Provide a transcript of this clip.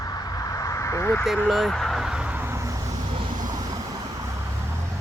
โอ้เต็มเลย